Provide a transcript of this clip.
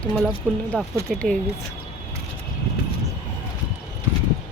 तुम्हाला पूर्ण दाखवते टेरेस.